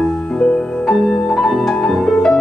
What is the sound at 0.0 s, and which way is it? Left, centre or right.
Music, centre.